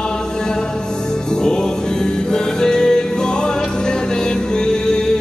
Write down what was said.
Hoch über den Wolken hinweg.